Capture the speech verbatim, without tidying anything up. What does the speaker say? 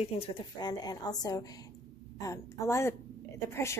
Things with a friend, and also um, a lot of the, the pressure.